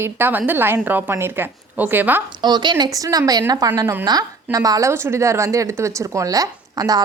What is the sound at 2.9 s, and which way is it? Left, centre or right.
A woman's voice, right.